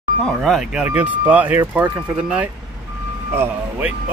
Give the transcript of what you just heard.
All right, got a good spot here parking for the night. Oh, wait.